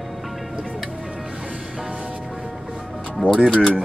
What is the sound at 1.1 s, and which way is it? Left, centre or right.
Vehicle, centre.